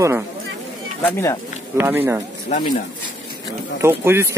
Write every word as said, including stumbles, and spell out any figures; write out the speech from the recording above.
Buni? Laminat. Laminat. Laminat. to'qqiz yuz.